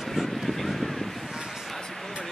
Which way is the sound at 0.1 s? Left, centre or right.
Centre.